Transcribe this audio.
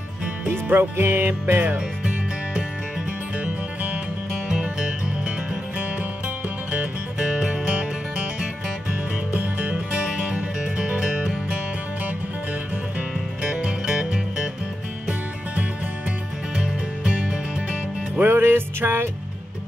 These broken bells. This world is trite.